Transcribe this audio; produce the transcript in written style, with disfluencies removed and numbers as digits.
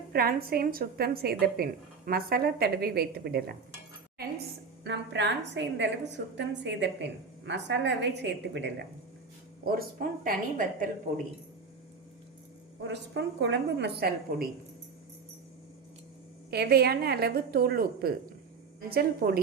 பிரான்ஸையும் சுத்தம் செய்த பின் மசாலா தடவி வைத்து விடலாம். ஃப்ரெண்ட்ஸ், நாம் பிரான்ஸை இந்த அளவு சுத்தம் செய்த பின் மசாலாவை சேர்த்து விடலாம். ஒரு ஸ்பூன் தனி வத்தல் பொடி, ஒரு ஸ்பூன் குழம்பு மசால் பொடி, தேவையான அளவு தூள் உப்பு, மஞ்சள் பொடி.